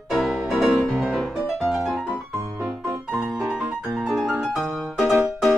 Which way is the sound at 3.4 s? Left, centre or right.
Centre.